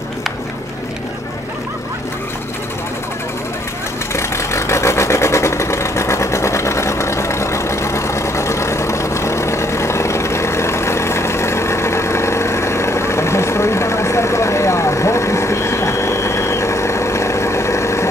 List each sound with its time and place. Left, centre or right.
4.1 s vehicle: left